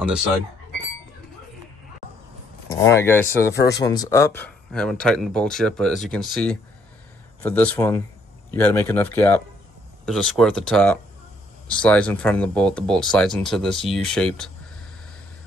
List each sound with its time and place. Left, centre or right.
2.7 s speech: centre
3.5 s speech: left
3.8 s speech: centre